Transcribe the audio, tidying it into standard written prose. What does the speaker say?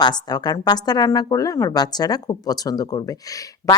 Pasta, কারণ pasta রান্না করলে আমার বাচ্চারা খুব পছন্দ করবে।